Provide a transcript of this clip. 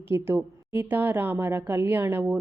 ಸಿಕ್ಕಿತು. ಸೀತಾರಾಮರ ಕಲ್ಯಾಣವು.